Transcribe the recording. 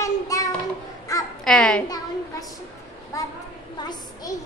And down, up and down, bus, but bus.